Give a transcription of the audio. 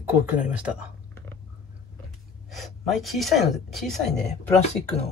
大きくなりました。前小さいので、小さいね、プラスチックの。